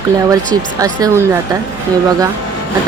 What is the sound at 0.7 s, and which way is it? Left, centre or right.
Speech, centre.